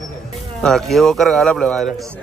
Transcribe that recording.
Aquí llegó cargada la plebada.